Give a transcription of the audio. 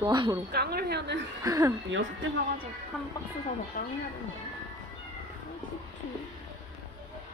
조합으로. 깡을 해야 되는. 6개 사가지고 한 박스 사서 깡 해야 되는 거야?